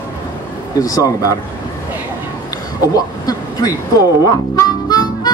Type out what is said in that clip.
Here's a song about her. A 1, 2, 3, 4, 1.